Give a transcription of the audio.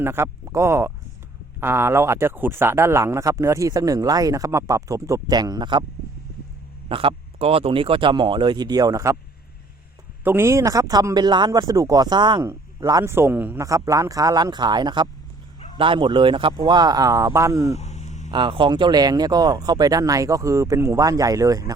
นะครับ ก็ เราอาจจะขุดสระด้านหลังนะครับ เนื้อที่สัก1 ไร่นะครับ มาปรับถมตกแต่งนะครับ ก็ตรงนี้ก็จะเหมาะเลยทีเดียวนะครับ ตรงนี้นะครับทำเป็นร้านวัสดุก่อสร้างร้านส่งนะครับ ร้านค้าร้านขายนะครับ ได้หมดเลยนะครับ เพราะว่าบ้าน คลองเจ้าแรงเนี่ยก็เข้าไปด้านในก็คือเป็นหมู่บ้านใหญ่เลยนะ